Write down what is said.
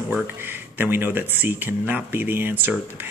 Work, then we know that C cannot be the answer.